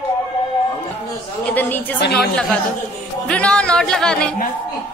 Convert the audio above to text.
इधर नीचे से नॉट लगा दो ब्रूनो, not लगा दें।